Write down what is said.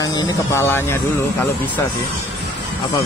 Yang ini kepalanya dulu kalau bisa sih. Apa?